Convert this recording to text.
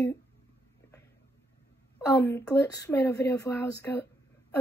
Glitch made a video 4 hours ago.